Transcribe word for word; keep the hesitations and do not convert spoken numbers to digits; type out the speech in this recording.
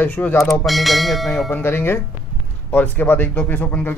Issue है, ज़्यादा open नहीं करेंगे, इतना ही ओपन करेंगे। और इसके बाद एक दो पीस ओपन करके।